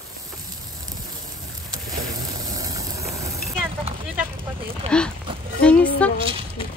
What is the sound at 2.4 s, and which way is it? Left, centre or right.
Sizzle, centre.